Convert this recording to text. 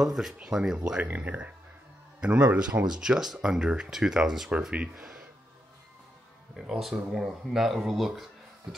There's plenty of lighting in here. And remember, this home is just under 2,000 square feet. And also want to not overlook the